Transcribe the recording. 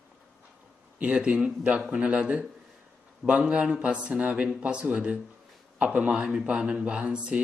ඉහතින් දක්වන ලද භංගානුපස්සනාවෙන් පසුවද අප මාහිමිපාණන් වහන්සේ.